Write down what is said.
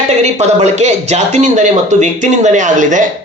Category ಪದ ಬಳಕೆ ಜಾತಿ ನಿಂದನೆ ಮತ್ತು ವ್ಯಕ್ತಿ ನಿಂದನೆ ಆಗಲಿದೆ.